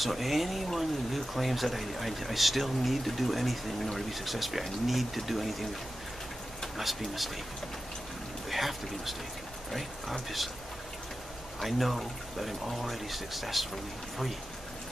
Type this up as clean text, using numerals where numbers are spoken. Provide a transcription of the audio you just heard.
So anyone who claims that I still need to do anything in order to be successful, I need to do anything, must be mistaken. They have to be mistaken, right? Obviously. I know that I'm already successfully free.